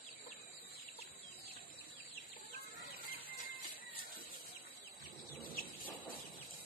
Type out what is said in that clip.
(no speech)